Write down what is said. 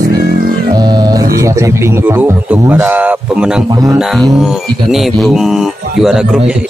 Lagi briefing dulu untuk para pemenang-pemenang. Ini belum juara grup ya.